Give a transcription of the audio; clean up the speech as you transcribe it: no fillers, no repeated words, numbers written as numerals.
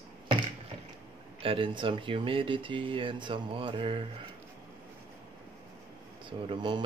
Add in some humidity and some water. So the moment